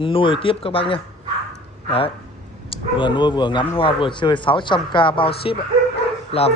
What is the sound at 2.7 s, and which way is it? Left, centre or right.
A man's voice, centre.